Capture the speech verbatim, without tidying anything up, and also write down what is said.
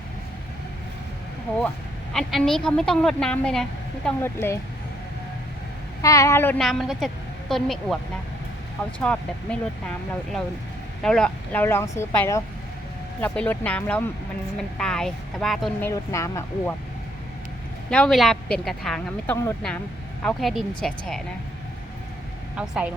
โอ้โหอันอันนี้เขาไม่ต้องรดน้ำเลยนะ ไม่ต้องรดเลย ถ้าถ้ารดน้ำมันก็จะต้นไม่อวบนะเขาชอบแบบไม่รดน้ำเราเราเราเราเราลองซื้อไปแล้ว เราไปรดน้ำแล้วมันมันตาย แต่ว่าต้นไม่รดน้ำอ่ะอวบ แล้วเวลาเปลี่ยนกระถางอะไม่ต้องรดน้ำเอาแค่ดินแฉะๆนะ เอาใส่ลง